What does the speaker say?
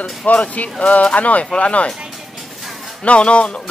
For Anoy, for Anoy. No, no, no.